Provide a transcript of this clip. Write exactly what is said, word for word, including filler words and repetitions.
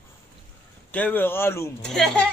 Tewe kalum.